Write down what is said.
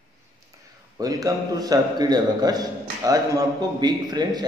Welcome to Sabkid Abacus. आज हम आपको बिग फ्रेंड्स।